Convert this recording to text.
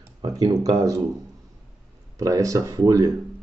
Aqui no caso, para essa folha.